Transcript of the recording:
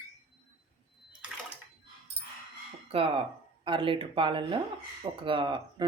ఒక అర లీటర్ పాలల్లో ఒక